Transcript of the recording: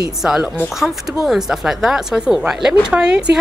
Seats are a lot more comfortable and stuff like that. So I thought, right, let me try it, see